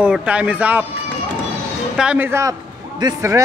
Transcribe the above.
Time is up. Time is up. This.